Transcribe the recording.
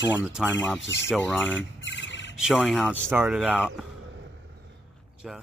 One, the time lapse is still running, showing how it started out.